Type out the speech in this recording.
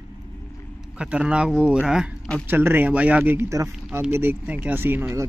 खतरनाक वो हो रहा है। अब चल रहे हैं भाई आगे की तरफ, आगे देखते हैं क्या सीन होएगा।